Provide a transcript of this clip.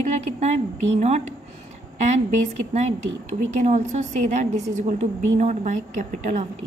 कितना है B not and base कितना है D, तो we can also say that this is equal to B naught by capital of D.